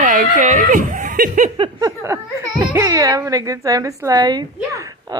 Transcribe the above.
Okay. You're having a good time to slide? Yeah.